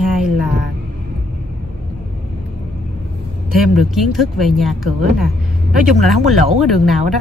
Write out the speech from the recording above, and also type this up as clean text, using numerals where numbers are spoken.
Hai là thêm được kiến thức về nhà cửa nè. Nói chung là nó không có lỗ cái đường nào đó.